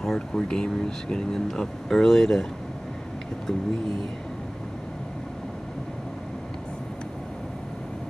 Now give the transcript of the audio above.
Hardcore gamers getting up early to get the Wii.